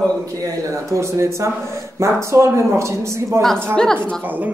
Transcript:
Bo'ldim kelganinglardan, to'g'risini aytsam. Man bitta savol bermoqchi edim sizga, boya chalg'ib ketib qoldim.